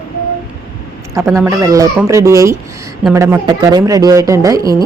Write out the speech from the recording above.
അപ്പം നമ്മുടെ വെള്ളയപ്പം റെഡിയായി, നമ്മുടെ മുട്ടക്കറിയും റെഡിയായിട്ടുണ്ട്. ഇനി